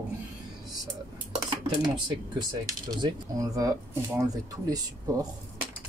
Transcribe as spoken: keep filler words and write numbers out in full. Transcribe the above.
Ça, c'est tellement sec que ça a explosé. On va, on va enlever tous les supports.